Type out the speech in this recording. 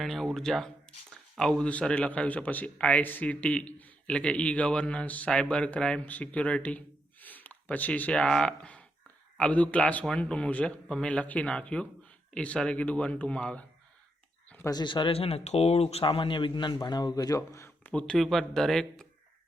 ઉર્જા, આવું બધું સરે લખાયું છે. પછી આઈસીટી એટલે કે e governance, cyber crime, security. પછી છે આ બધું ક્લાસ 1 2નું છે, પણ મેં લખી નાખ્યું. એ સરે કીધું 1 2માં આવે. પછી સરે છે ને થોડુંક સામાન્ય વિજ્ઞાન ભણાવ્યું કે જો પૃથ્વી પર દરેક